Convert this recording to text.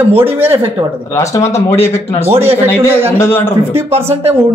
మోడీ మీద ఎఫెక్ట్ పడుతుంది. రాష్ట్రం అంతా మోడీ ఎఫెక్ట్. మోడీ ఎఫెక్ట్ ఉండదు అంటారు. 50%